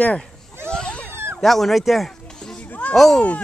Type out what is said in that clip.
There. That one right there. Oh.